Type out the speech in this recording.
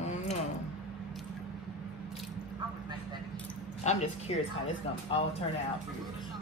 No. I'm just curious how this gonna all turn out.